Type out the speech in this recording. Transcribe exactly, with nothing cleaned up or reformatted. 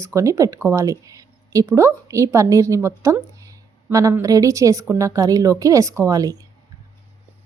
చేసుకొని పెట్టుకోవాలి. ఇప్పుడు ఈ పన్నీర్ని మొత్తం మనం రెడీ చేసుకున్న కర్రీలోకి వేసుకోవాలి.